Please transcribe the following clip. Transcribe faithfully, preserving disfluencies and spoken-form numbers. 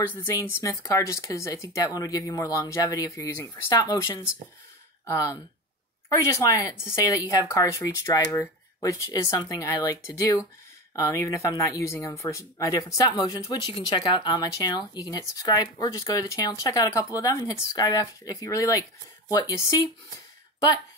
The Zane Smith car, just because I think that one would give you more longevity if you're using it for stop motions. Um, or you just want to say that you have cars for each driver, which is something I like to do, um, even if I'm not using them for my different stop motions, which you can check out on my channel. You can hit subscribe, or just go to the channel, check out a couple of them, and hit subscribe after if you really like what you see. But